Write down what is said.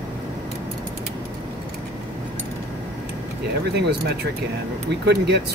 Yeah, everything was metric, and we couldn't get